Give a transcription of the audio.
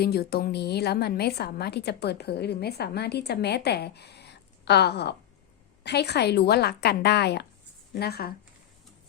นอยู่ตรงนี้ แล้วมันไม่สามารถที่จะเปิดเผย หรือไม่สามารถที่จะแม้แต่ ให้ใครรู้ว่ารักกันได้อะนะคะ